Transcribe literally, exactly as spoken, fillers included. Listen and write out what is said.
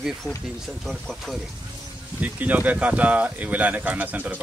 Food in Central Equatoria. Ikinyoge kata i wilaya ne kang na Central.